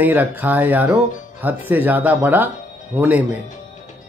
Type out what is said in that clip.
नहीं रखा है यारो हद से ज़्यादा बड़ा होने में।